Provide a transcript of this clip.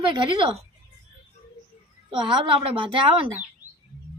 ભાઈ ઘરે તો હારું, આપણે બાધે આવે ને.